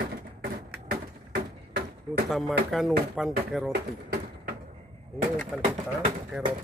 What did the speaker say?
Utamakan umpan pakai roti. Ini umpan kita pakai roti.